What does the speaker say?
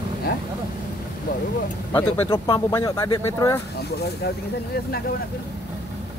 Ha? Apa? Buat apa? Lepas tu petrol pump pun banyak tak ada petrol ya. Ha, buat kalau tinggi sana ya senang kau nak kena.